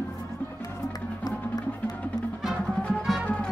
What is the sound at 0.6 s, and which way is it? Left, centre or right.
Music, left.